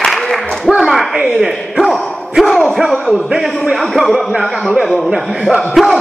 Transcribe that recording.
Where my aid at? Come on. Tell those heifers that was dancing with me. I'm covered up now. I got my leather on now. Tell